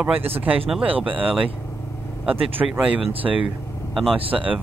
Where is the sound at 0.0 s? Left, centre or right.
Right.